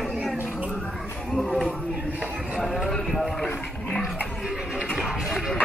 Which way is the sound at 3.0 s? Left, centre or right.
Centre.